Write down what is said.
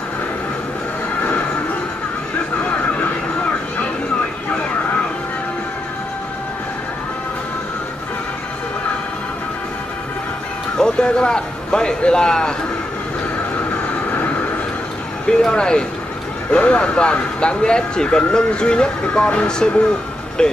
Ok các bạn, vậy là video này lỗi hoàn toàn, đáng nhẽ chỉ cần nâng duy nhất cái con Cebu để.